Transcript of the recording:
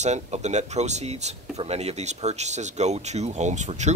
Of the net proceeds from any of these purchases go to Homes for Troops.